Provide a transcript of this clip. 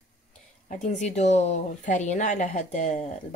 غادي نزيدو الفرينة على هاد.